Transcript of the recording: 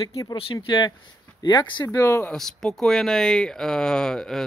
Řekni prosím tě, jak jsi byl spokojený?